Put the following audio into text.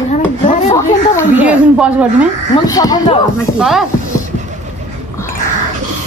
Video एकछिन पज गरिदिने। मैले सकेँ त।